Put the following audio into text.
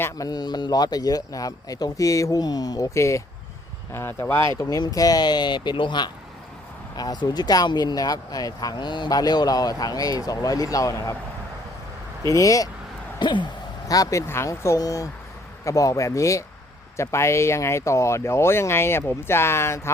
มัน loss ไปเยอะนะครับไอ้ตรงที่หุ้มโอเค แต่ว่าไอ้ตรงนี้มันแค่เป็นโลหะ 0.9 มิลนะครับไอ้ถังบาเรลเราถังไอ้200 ลิตรเรานะครับ ทีนี้ ถ้าเป็นถังทรงกระบอกแบบนี้ จะไปยังไงต่อ เดี๋ยวยังไงเนี่ยผมจะทำ